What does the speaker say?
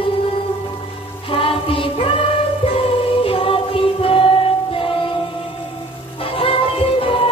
Happy birthday, happy birthday, happy.